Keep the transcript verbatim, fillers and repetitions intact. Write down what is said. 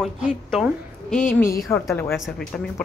Pollito. Y mi hija ahorita le voy a servir también.